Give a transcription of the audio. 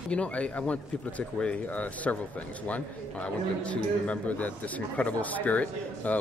You know, I want people to take away several things. One, I want them to remember that this incredible spirit